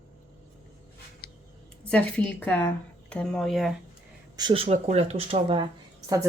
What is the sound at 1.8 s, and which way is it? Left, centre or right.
Speech, centre.